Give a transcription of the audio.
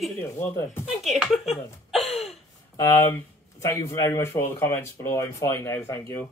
Video. Well done. Thank you. Well done. Thank you very much for all the comments below. I'm fine now, thank you.